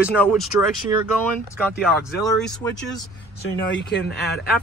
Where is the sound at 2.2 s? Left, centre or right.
Centre.